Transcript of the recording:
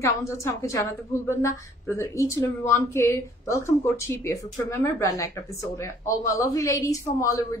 কেমন যাচ্ছে আমাকে জানাতে ভুলবেন না। আপনাদের each and everyone K welcome করছি পিএফ প্রিমিয়ামের ব্র্যান্ড একটা এপিসোডে। All my lovely ladies from all over.